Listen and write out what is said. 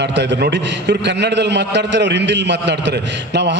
ಇದ್ರು ನೋಡಿ, ಇವ್ರು ಕನ್ನಡದಲ್ಲಿ ಮಾತನಾಡ್ತಾರೆ, ಅವ್ರು ಹಿಂದಿಲಿ ಮಾತನಾಡ್ತಾರೆ. ನಾವು.